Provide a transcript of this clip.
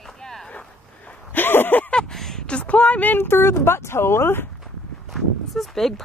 Yeah. Just climb in through the butthole. This is big.